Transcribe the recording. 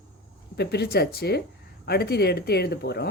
இப்போ பிரித்தாச்சு. அடுத்து இதை எடுத்து எழுத போகிறோம்.